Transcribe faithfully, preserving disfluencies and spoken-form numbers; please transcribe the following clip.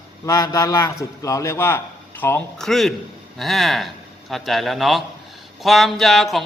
ล่างด้านล่างสุดเราเรียกว่าท้องคลื่นนะฮะเข้าใจแล้วเนาะ ความยาวของ